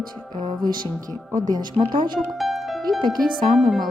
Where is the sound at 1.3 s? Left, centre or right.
Right.